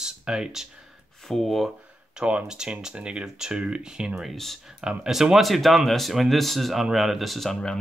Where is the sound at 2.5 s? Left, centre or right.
Centre.